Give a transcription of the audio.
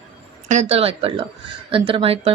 नंतर माहीत पडलं. नंतर माहीत.